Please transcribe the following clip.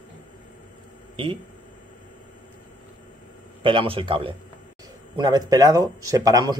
Y pelamos el cable. Una vez pelado, separamos